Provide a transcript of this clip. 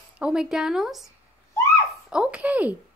Oh, McDonald's? Yes. Okay.